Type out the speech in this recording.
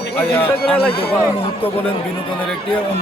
আনন্দঘন মুহূর্ত বলেন, বিনোদনের একটি।